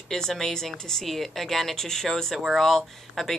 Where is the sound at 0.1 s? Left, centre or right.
Centre.